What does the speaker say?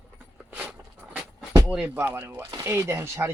ওরে বাবা রে বাবা, এই দেখেন শাড়ি।